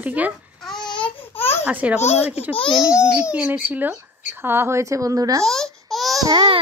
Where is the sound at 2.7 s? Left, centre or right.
Centre.